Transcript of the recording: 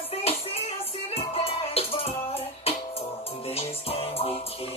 They see us in the dashboard. This game we keep.